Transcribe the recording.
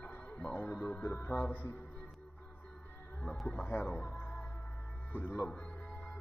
My only little bit of privacy, when I put my hat on, put it low.